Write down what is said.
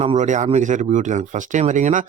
நம்மளுடைய ஆன்மீக சிறப்பு YouTube channel first time வரீங்கன்னா.